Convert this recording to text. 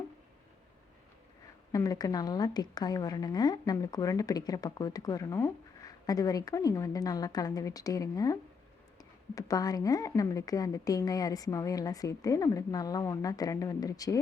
நம்மளுக்கு நல்லா திக்காகி வரணுங்க. நம்மளுக்கு உருண்டை பிடிக்கிற பக்குவத்துக்கு வரணும். அது வரைக்கும் நீங்கள் வந்து நல்லா கலந்து விட்டுட்டே இருங்க. இப்போ பாருங்கள், நம்மளுக்கு அந்த தேங்காய் அரிசி மாவு எல்லாம் சேர்த்து நம்மளுக்கு நல்லா ஒன்றா திரண்டு வந்துருச்சு.